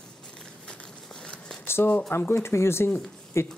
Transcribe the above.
So I'm going to be using it.